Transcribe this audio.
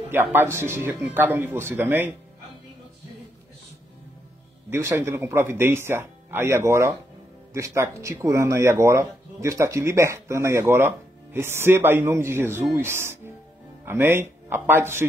Que a paz do Senhor seja com cada um de vocês, amém? Deus está entrando com providência aí agora, ó. Deus está te curando aí agora. Deus está te libertando aí agora, ó. Receba aí em nome de Jesus. Amém? A paz do Senhor.